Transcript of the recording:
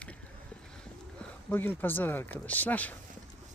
Bugün pazar arkadaşlar.